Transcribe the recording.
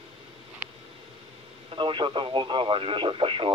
Będę musiał to wbudować, wiesz, jak to.